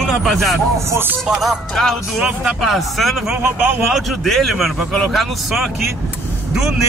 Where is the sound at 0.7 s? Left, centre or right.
Right.